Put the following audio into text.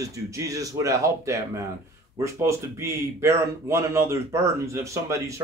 Do? Jesus would have helped that man. We're supposed to be bearing one another's burdens. If somebody's